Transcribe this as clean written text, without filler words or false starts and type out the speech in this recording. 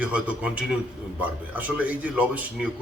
হয়তো কন্টিনিউ বাড়বে। আসলে এই যে লবিস্ট নিয়োগ।